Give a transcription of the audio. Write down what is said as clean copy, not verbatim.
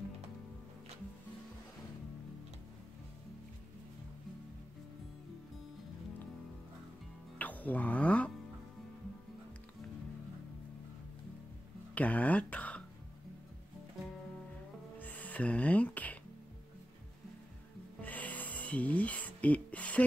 3, 4, 5, 6 et 7.